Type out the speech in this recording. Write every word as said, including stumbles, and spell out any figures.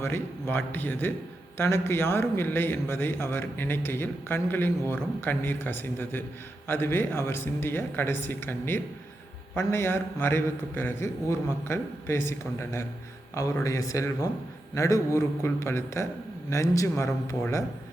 அவரை வாட்டியது. தனக்கு யாரும் இல்லை என்பதை அவர் நினைக்கையில் கண்களின் ஓரம் கண்ணீர் கசிந்தது. அதுவே அவர் சிந்திய கடைசி கண்ணீர். பண்ணையார் மறைவுக்கு பிறகு ஊர் மக்கள் பேசிக்கொண்டனர். அவருடைய செல்வம் நடு ஊருக்குள் பழுத்த நஞ்சு மரம் போல.